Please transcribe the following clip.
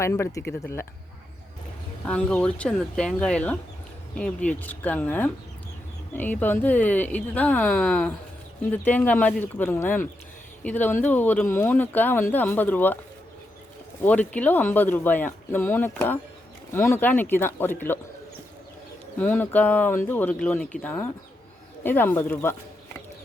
பயன்படுத்திக்கிறது இல்லை. அங்கே உரிச்சு அந்த தேங்காயெல்லாம் இப்படி வச்சுருக்காங்க. இப்போ வந்து இதுதான் இந்த தேங்காய் மாதிரி இருக்குது பாருங்களேன். இதில் வந்து ஒரு 3 காய் வந்து 50 ரூபா, ஒரு கிலோ 50 ரூபாயாம். இந்த 3 காய் நிற்கிதான் ஒரு கிலோ. 3 காய் வந்து ஒரு கிலோ நிற்கிதான். இது 50 ரூபா.